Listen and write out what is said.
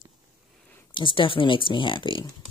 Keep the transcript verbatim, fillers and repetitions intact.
This definitely makes me happy.